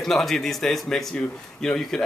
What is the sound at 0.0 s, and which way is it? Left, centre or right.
A man's voice, centre.